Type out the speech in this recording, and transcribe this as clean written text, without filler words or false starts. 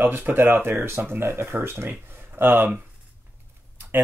I'll just put that out there as something that occurs to me. And